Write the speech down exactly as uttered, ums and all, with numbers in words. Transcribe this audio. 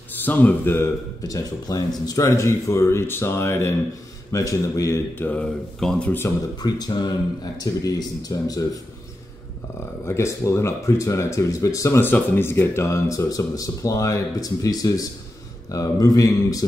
Some of the potential plans and strategy for each side, and mentioned that we had uh, gone through some of the pre-turn activities in terms of, uh, I guess, well, they're not pre-turn activities, but some of the stuff that needs to get done. So some of the supply bits and pieces, uh, moving some